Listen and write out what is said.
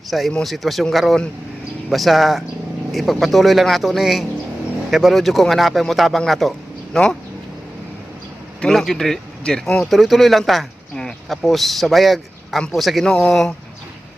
Sa imong sitwasyon karon. Basta ipagpatuloy lang nato ni. Kay balo jud ko nga napay mo tabang nato, no? Tinuod jud, Jer. Oh, tuloy-tuloy lang ta. Tapos sa bayag ampo sa Ginoo.